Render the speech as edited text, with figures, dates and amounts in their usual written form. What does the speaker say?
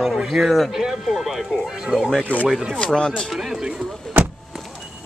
Over here. We'll make our way to the front.